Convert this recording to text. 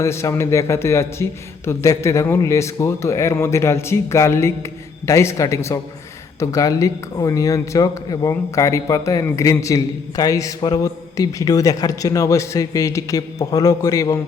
সামনে দেখাতে যাচ্ছি, তো দেখতে থাকুন, let's go. তো এর মধ্যে ঢালছি garlic dice cutting সব। তো গার্লিক, অনিয়ন চক এবং কারি পাতা and green chilli. Guys, পরবর্তী ভিডিও দেখার জন্য অবশ্যই পেজটিকে ফলো করে এবং